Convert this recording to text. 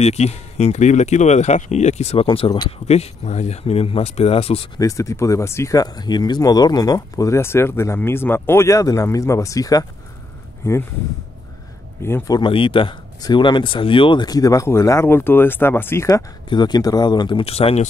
Y aquí, increíble, aquí lo voy a dejar y aquí se va a conservar, ¿ok? Vaya, miren, más pedazos de este tipo de vasija y el mismo adorno, ¿no? Podría ser de la misma olla, de la misma vasija. Miren, bien formadita. Seguramente salió de aquí debajo del árbol toda esta vasija, quedó aquí enterrada durante muchos años.